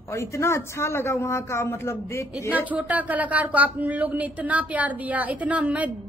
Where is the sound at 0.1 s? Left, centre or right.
Left.